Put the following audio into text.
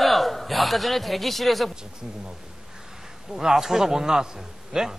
아까 전에 대기실에서 궁금하고. 오늘 아파서 못 나왔어요. 네?